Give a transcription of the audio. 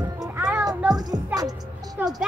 And I don't know what to say. So.